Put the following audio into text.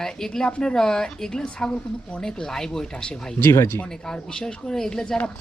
এগুলো আপনার এগুলো ছাগল কিন্তু অনেক লাইভ ওয়েট আসে ভাই। জি ভাই, জি। অনেক। আর বিশেষ করে এগুলো যারা